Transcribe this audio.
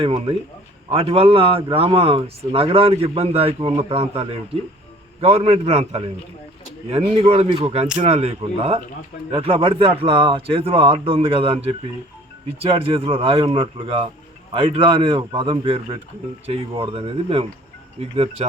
ఏమున్నాయి, వాటి వలన నగరానికి ఇబ్బందిదాయకం ఉన్న ప్రాంతాలు ఏమిటి, గవర్నమెంట్ ప్రాంతాలు ఏమిటి, ఇవన్నీ కూడా మీకు ఒక అంచనా లేకుండా ఎట్లా పడితే అట్లా చేతిలో ఆర్డర్ ఉంది కదా అని చెప్పి పిచ్చాడి చేతిలో రాయి ఉన్నట్లుగా హైడ్రా అనే ఒక పదం పేరు పెట్టుకుని చేయకూడదు అనేది మేము విజ్ఞప్తి.